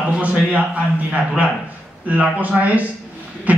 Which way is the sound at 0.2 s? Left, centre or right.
Right.